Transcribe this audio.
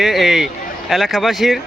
এই এলাকাবাসীর।